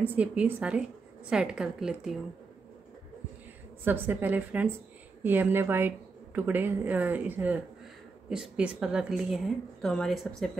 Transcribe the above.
ये पीस सारे सेट कर लेती हूँ। सबसे पहले फ्रेंड्स ये हमने वाइट टुकड़े इस पीस पर रख लिए हैं। तो हमारे सबसे